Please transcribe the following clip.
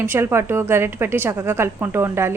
నిమిషాల పాటు గరిటె పెట్టి చక్కగా కలుపుకుంటూ ఉండాలి.